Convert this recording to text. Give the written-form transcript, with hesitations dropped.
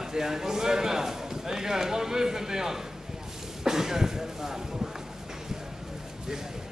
Dion, just set him up. There you go. A lot of movement, Dion. There you go. Set him up.